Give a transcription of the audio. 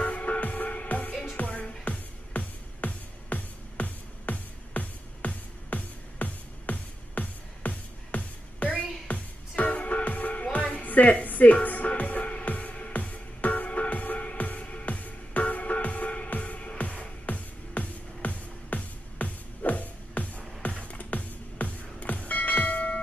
Of inchworm. 3, 2, 1. Set 6.